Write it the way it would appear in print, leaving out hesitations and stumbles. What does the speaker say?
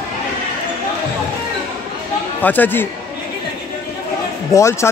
अच्छा जी, बॉल।